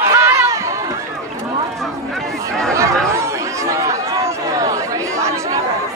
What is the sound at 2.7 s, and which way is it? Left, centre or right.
Chatter, right.